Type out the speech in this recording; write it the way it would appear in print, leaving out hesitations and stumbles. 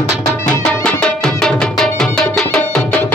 (no speech)